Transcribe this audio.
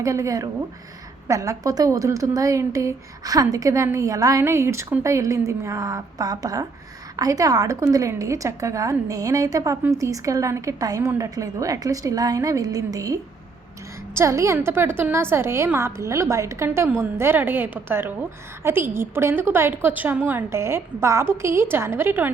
వెళ్ళగలిగారు. వెళ్ళకపోతే వదులుతుందా ఏంటి? అందుకే దాన్ని ఎలా అయినా ఈడ్చుకుంటా వెళ్ళింది మా పాప. అయితే ఆడుకుందిలేండి చక్కగా. నేనైతే పాపం తీసుకెళ్ళడానికి టైం ఉండట్లేదు, అట్లీస్ట్ ఇలా అయినా వెళ్ళింది. చలి ఎంత పెడుతున్నా సరే మా పిల్లలు బయటకంటే ముందే రెడీ అయిపోతారు. అయితే ఇప్పుడు ఎందుకు బయటకు వచ్చాము అంటే బాబుకి జనవరి